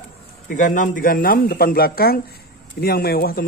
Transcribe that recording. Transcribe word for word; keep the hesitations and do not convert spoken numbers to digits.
tiga enam tiga enam depan belakang. Ini yang mewah teman.